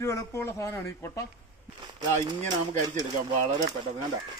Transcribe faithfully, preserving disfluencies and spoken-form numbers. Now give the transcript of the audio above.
എളുപ്പമുള്ള സാധനമാണ് ഈ കൊട്ട. ദാ ഇങ്ങനെ നമുക്ക് അരിച്ചെടുക്കാം വളരെ പെട്ടെന്ന്, കണ്ടോ?